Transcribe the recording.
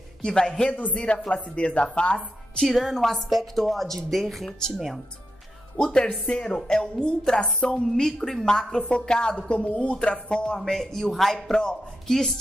Que vai reduzir a flacidez da face, tirando o aspecto de derretimento. O terceiro é o ultrassom micro e macro focado, como o Ultraformer e o High Pro, que